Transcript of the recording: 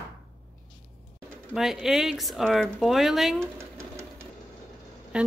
My eggs are boiling and